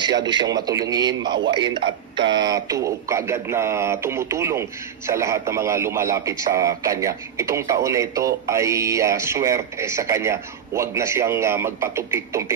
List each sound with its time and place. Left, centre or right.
0.0 s speech: centre